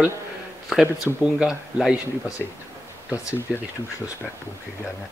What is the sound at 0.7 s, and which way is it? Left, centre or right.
Speech, centre.